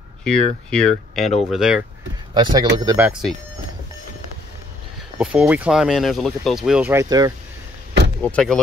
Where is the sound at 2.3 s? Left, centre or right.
Centre.